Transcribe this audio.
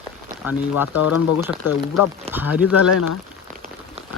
आणि वातावरण बघू शकता, एवढा भारी झालंय ना.